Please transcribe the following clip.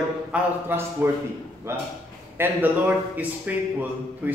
Are trustworthy, diba? And the Lord is faithful to His